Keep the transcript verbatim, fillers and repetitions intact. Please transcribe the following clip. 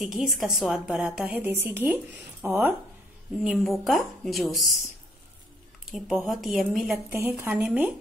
घी इसका स्वाद बढ़ाता है, देसी घी और नींबू का जूस। ये बहुत यम्मी लगते हैं खाने में।